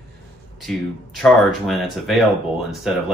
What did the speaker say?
to charge when it's available instead of